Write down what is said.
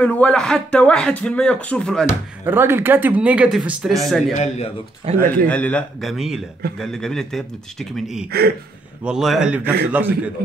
ولا حتى 1% قصور في القلب. الراجل كاتب negative stress thallium. قال لي يا دكتور، قال لك إيه؟ قال لي لا جميلة، قال لي جميلة، انت يا ابني بتشتكي من إيه؟ والله قال لي بنفس اللفظ كده.